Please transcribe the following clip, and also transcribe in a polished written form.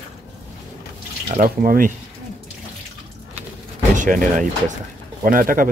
Alafu mami, kesho aende na hii pesa. Wanataka.